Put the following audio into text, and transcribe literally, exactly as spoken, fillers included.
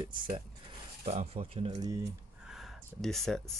Set, but unfortunately this set.